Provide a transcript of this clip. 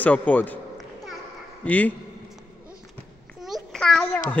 Pod? I? Mikajo.